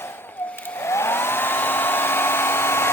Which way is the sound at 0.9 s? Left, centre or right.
Left.